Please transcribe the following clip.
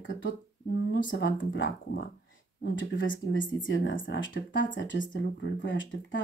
Că tot nu se va întâmpla acum în ce privesc investițiile noastre. Așteptați aceste lucruri, voi așteptați.